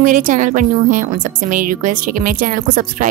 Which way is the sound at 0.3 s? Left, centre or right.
Right.